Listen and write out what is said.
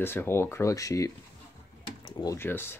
This whole acrylic sheet will just